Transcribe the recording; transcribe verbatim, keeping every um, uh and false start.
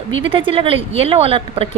വിവിധ ജില്ലകളിൽ yellow alert പ്രഖ്യാപിച്ചു.